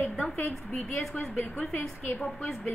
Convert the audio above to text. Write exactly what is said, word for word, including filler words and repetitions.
एकदम fixed, B T S quiz बिल्कुल fixed, K pop quiz.